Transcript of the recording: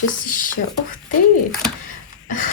Щось іще. Ух ти!